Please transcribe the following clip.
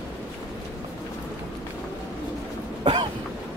(no speech)